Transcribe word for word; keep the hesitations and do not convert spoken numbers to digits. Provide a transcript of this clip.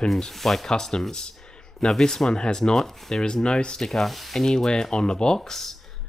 By customs. Now this one has not. There is no sticker anywhere on the box.